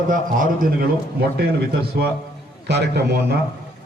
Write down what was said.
6 ದಿನಗಳು ಮೊಟ್ಟೆಯನ್ನು ವಿತರಿಸುವ ಕಾರ್ಯಕ್ರಮವನ್ನು.